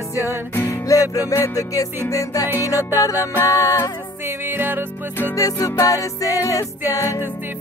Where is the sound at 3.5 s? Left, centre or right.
Right.